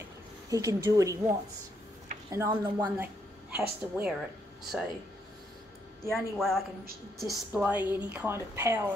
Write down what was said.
He can do what he wants, and I'm the one that has to wear it. So the only way I can display any kind of power.